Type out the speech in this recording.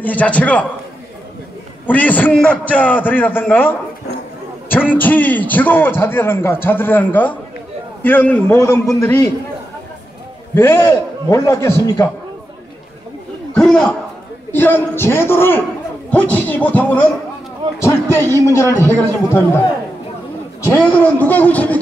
이 자체가 우리 성각자들이라든가 정치 지도자들이라든가 이런 모든 분들이 왜 몰랐겠습니까? 그러나 이러한 제도를 고치지 못하고는 절대 이 문제를 해결하지 못합니다. 제도는 누가 고칩니까?